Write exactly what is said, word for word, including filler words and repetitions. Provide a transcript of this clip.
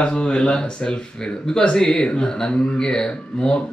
ಎಲ್ಲ. ಸೆಲ್ಫ್ ಇದು, because ನನಗೆ ಮೋರ್.